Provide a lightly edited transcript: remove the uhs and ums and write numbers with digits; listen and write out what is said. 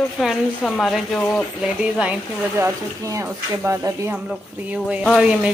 तो फ्रेंड्स, हमारे जो लेडीज़ आई थी वो जा चुकी हैं, उसके बाद अभी हम लोग फ्री हुए। और ये मेरी।